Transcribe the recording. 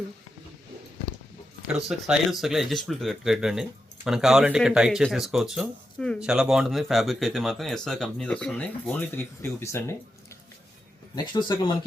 ఇక్కడ వస్తే సైడ్ వస్తే అడ్జస్టబుల్ థ్రెడ్ అండి. మనం కావాలంటే ఇక్కడ టైట్ చేసేసుకోవచ్చు. చాలా బాగుంటుంది ఫ్యాబ్రిక్ అయితే మాత్రం. ఎస్ఆర్ కంపెనీ వస్తుంది. ఓన్లీ ₹350 అండి. నెక్స్ట్ వచ్చేసరికి మనకి.